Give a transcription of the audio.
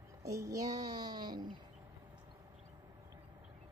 Ayan.